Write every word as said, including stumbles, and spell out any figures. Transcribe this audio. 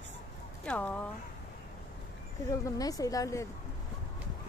Ya. Kırıldım. Neyse ilerleyelim.